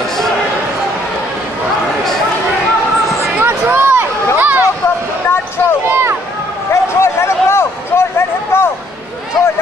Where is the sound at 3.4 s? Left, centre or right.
Right.